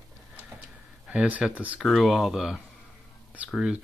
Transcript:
I just have to screw all the screws.